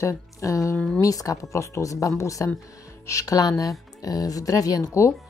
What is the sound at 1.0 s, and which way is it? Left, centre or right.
Speech, left.